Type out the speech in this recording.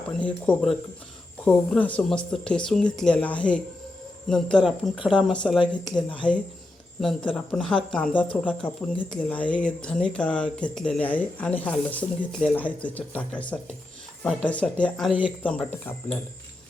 आपण हे खोबरं खोबरं असं मस्त ठेसून घेतलेलं आहे. नंतर आपण खडा मसाला घेतलेला आहे. नंतर आपण हा कांदा थोडा कापून घेतलेला आहे, हे धने घेतलेले आहे आणि हा लसूण घेतलेला आहे त्याच्यात टाकायसाठी, वाटायसाठी आणि एक टमाटं कापलेलं.